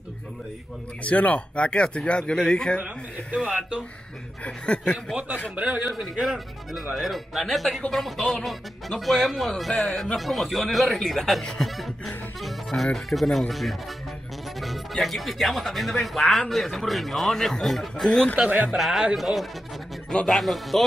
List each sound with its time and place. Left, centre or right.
1.0 s speech: left
3.3 s speech: centre
4.4 s speech: left
5.6 s a man's voice: right
6.2 s speech: centre
11.7 s a sound: centre
12.4 s speech: centre
18.3 s a man's voice: right
18.7 s speech: centre